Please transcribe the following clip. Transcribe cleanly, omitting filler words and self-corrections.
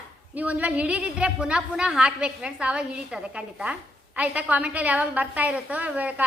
ನೀವು ಒಂದು ವೇಳೆ ಹಿಡಿದಿದ್ರೆ ಪುನಃ ಪುನಃ ಹಾಕ್ಬೇಕು ಫ್ರೆಂಡ್ಸ್, ಆವಾಗ ಹಿಡಿತದೆ ಖಂಡಿತ, ಆಯಿತಾ? ಕಾಮೆಂಟಲ್ಲಿ ಯಾವಾಗ ಬರ್ತಾ ಇರುತ್ತೋ.